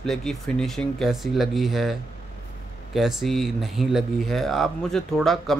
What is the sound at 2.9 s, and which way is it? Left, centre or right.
Speech, centre.